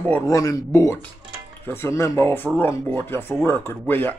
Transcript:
About running both. So if you remember how to run both, you have to work with where you